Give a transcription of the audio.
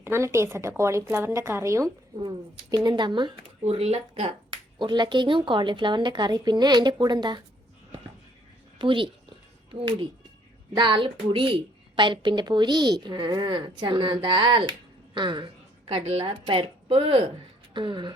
നല്ല ടേസ്റ്റ് കേട്ടോ കോളിഫ്ലവറിന്റെ കറിയും. പിന്നെന്താ അമ്മ? ഉരുളക്കിഴങ്ങും കോളിഫ്ലവറിന്റെ കറി. പിന്നെ അതിന്റെ കൂടെ എന്താ? പൂരി. പൂരി, ദാൽ പൂരി. പരിപ്പിന്റെ പൂരി. ചന ദാൽ. കടല പരിപ്പ്. ആ.